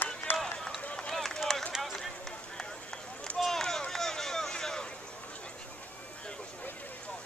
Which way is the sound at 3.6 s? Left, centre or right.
Centre.